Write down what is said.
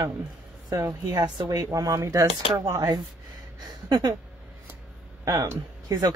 So he has to wait while mommy does her live. He's okay.